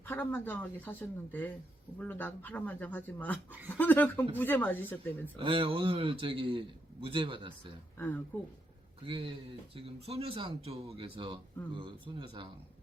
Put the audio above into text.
파란만장하게 사셨는데 물론 나도 파란만장하지만 오늘 그 무죄 맞으셨다면서. 네, 오늘 저기 무죄 받았어요. 예, 그게 지금 소녀상 쪽에서 그 소녀상.